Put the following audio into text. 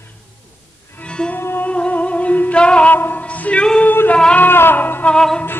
Quanta ciudad.